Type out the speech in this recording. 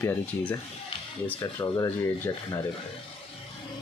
प्यारी चीज़ है। ये इसका ट्राउज़र है जी, 8 जेट किनारे पर।